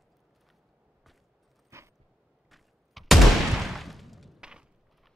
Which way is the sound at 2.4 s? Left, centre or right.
Centre.